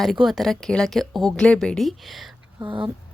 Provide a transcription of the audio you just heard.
ಯಾರಿಗೂ ಆ ಥರ ಕೇಳೋಕ್ಕೆ ಹೋಗಲೇಬೇಡಿ.